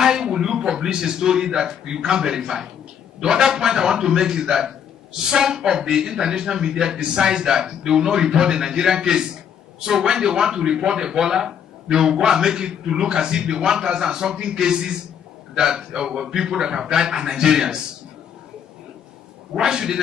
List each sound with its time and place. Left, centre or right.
0.0 s a man's voice: centre
19.5 s a man's voice: centre